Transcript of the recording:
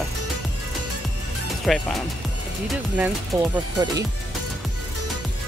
stripe on them. Adidas men's pullover hoodie.